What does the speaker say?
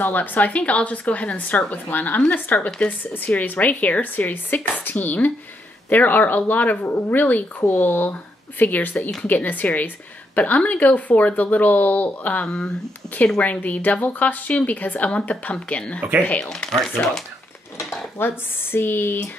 All up. So I think I'll just go ahead and start with one. I'm going to start with this series right here, series 16. There are a lot of really cool figures that you can get in this series, but I'm going to go for the little kid wearing the devil costume because I want the pumpkin pail. All right, good luck. Let's see.